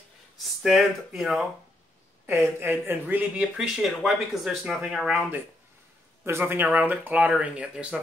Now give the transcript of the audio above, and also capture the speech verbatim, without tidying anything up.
Stand, you know, and, and, and really be appreciated. Why? Because there's nothing around it. There's nothing around it cluttering it. There's nothing.